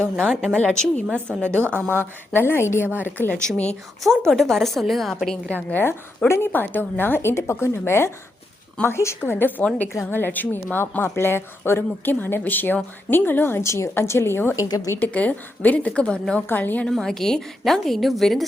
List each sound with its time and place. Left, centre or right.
0.5 s a woman's voice: centre
1.9 s a woman's voice: left
3.0 s a woman's voice: left
3.3 s a woman's voice: centre
5.5 s a woman's voice: left
14.9 s a woman's voice: left
16.5 s a woman's voice: left
16.8 s a woman's voice: centre